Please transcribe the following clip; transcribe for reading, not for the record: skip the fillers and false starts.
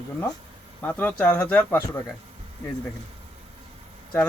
জন্য মাত্র 4500 টাকায়। এই যে দেখেন, চার।